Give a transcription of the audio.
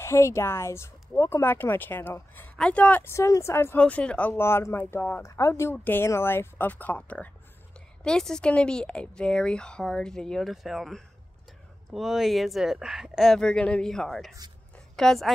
Hey guys, welcome back to my channel. I thought since I've posted a lot of my dog, I would do a day in the life of Kopper. This is going to be a very hard video to film. Boy, is it ever going to be hard. Because I